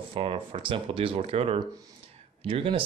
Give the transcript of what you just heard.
For example, this work order, you're gonna